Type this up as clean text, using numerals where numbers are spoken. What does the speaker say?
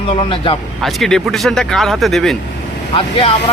আন্দোলনে যাব। আজকে ডেপুটেশনটা কার হাতে দেবেন? আজকে আমরা